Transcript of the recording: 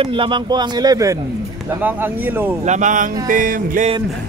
Lamang po ang 11. Lamang ang yellow. Lamang ang team Glenn.